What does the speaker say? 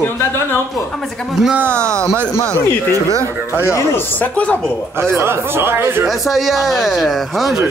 Não dá dó não, pô. Ah, mas é caminhonete. Não, mas, mano, deixa eu ver. Aí, ó. Isso é coisa boa. Aí, ó. Essa aí é Ranger.